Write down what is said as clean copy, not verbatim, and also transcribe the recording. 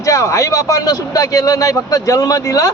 आई बापांना सुद्धा केलं नाही, फक्त जन्म दिला.